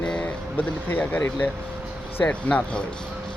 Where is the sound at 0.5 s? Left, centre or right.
Left.